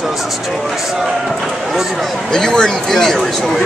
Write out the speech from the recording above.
Now, you were in India recently,